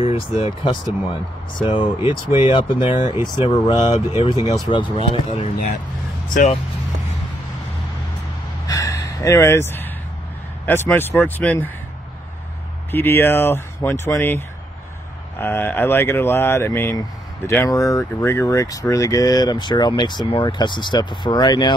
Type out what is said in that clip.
Here's the custom one. So it's way up in there. It's never rubbed. Everything else rubs around it other than that. So anyways, that's my Sportsman PDL 120. I like it a lot. I mean, the downrigger works really good. I'm sure I'll make some more custom stuff, but for right now,